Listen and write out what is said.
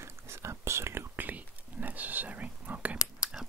Is absolutely necessary. Okay.